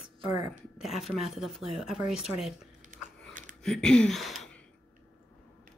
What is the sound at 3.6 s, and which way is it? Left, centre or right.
Speech, centre.